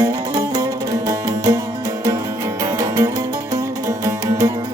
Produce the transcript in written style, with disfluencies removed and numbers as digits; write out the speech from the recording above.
(no speech)